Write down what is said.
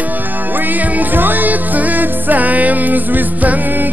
We enjoyed the times we spent.